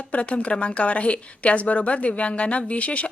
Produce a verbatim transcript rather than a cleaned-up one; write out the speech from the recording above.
प्रथम क्रमांकावर आहे. त्याचबरोबर दिव्यांगांना विशेष.